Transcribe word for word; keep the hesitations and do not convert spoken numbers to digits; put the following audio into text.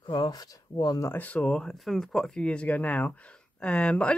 Craft one that I saw from quite a few years ago now. Um, but I